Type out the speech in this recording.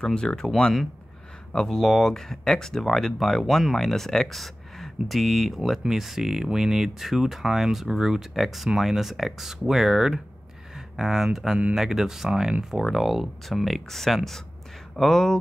From 0 to 1 of log x divided by 1 minus x d, let me see, we need 2 times root x minus x squared and a negative sign for it all to make sense.